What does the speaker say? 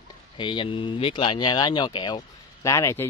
Thì nhìn biết là nha, lá nho kẹo. Lá này sẽ.